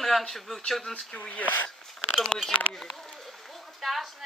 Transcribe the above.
Раньше был Чердынский уезд, потом разделили. Двухэтажная.